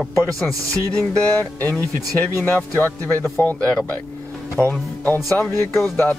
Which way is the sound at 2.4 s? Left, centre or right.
Left.